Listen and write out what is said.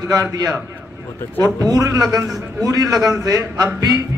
रोजगार दिया और पूरी लगन से अब भी।